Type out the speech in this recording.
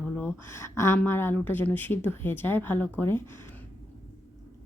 হলো আম আর আলুটা যেন সিদ্ধ হয়ে যায় ভালো করে।